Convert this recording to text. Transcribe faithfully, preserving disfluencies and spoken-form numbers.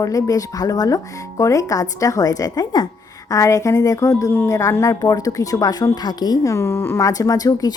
করলে বেশ ভালো ভালো করে কাজটা হয়ে যায়, তাই না? আর এখানে দেখো, রান্নার পর তো কিছু বাসন থাকেই, মাঝে মাঝেও কিছু।